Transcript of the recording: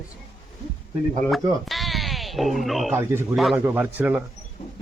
পেলে ভালো হতো। কালকে এসে ঘুরে গেলাম, কেউ বাড়ি ছিল না।